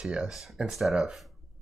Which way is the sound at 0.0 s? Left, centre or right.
Centre.